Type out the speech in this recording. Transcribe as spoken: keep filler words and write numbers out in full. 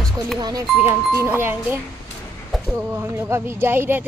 उसको दिखाने, फिर हम तीनों जाएंगे। तो हम लोग अभी जा ही रहे थे।